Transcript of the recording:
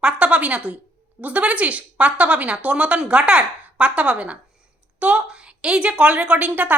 পাত্তা পাবি না তুই, বুঝতে পেরেছিস? পাত্তা পাবি না, তোর মতন গাটার পাত্তা পাবে না। তো এই যে কল রেকর্ডিংটা।